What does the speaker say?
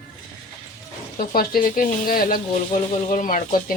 So first ಇದಕ್ಕೆ ಹಿಂಗೆ ಎಲ್ಲ ಗೋಲ್ ಗೋಲ್ ಗೋಲ್ ಗೋಲ್ ಮಾಡ್ಕೋತೀನಿ.